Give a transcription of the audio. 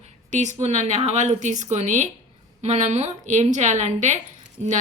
Tea spoon అన్ని ఆవాలు తీసుకొని మనము ఏం చేయాలంటే.